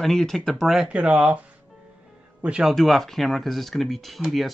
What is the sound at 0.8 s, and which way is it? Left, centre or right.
Speech, right.